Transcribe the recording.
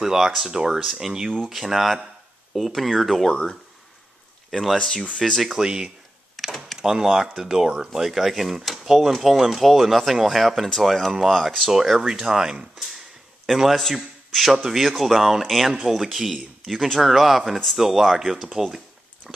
Locks the doors, and you cannot open your door unless you physically unlock the door. Like, I can pull and pull and pull and nothing will happen until I unlock. So every time, unless you shut the vehicle down and pull the key. You can turn it off and it's still locked. You have to pull the